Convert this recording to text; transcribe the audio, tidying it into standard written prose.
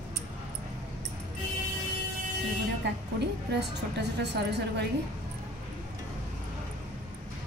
ପଡ଼ିବ କାକୁଡ଼ି, ପୁରା ଛୋଟ ଛୋଟ ସରୁ ସରୁ କରିକି।